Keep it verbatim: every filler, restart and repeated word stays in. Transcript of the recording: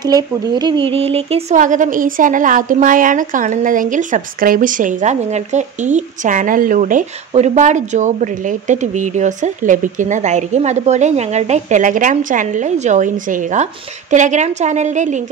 ലെ പുതിയൊരു വീഡിയോയിലേക്ക് സ്വാഗതം. ഈ ചാനൽ ആദ്യമായാണ് കാണുന്നതെങ്കിൽ സബ്സ്ക്രൈബ് ചെയ്യുക. നിങ്ങൾക്ക് ഈ ചാനലിലൂടെ ഒരുപാട് job related videos ലഭിക്കുന്നതായിരിക്കും. അതുപോലെ ഞങ്ങളുടെ Telegram channel join ചെയ്യുക. ടെലഗ്രാം ചാനലിന്റെ ലിങ്ക്.